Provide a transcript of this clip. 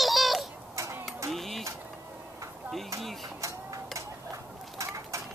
Igig. Igig.